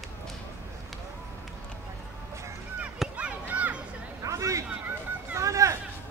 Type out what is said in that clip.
Դավիթ, 20-ը։